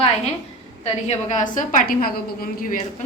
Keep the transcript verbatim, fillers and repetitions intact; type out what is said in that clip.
आहे. तर हे बघा, असं पाठीमागं बघून घेऊया आपण.